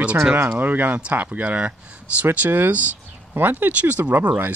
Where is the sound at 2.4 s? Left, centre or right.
Right.